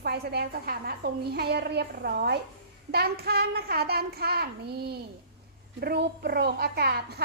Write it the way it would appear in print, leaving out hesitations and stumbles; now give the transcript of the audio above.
ไฟแสดงสถานะตรงนี้ให้เรียบร้อย ด้านข้างนะคะ ด้านข้างนี่ รูปโปร่งอากาศค่ะ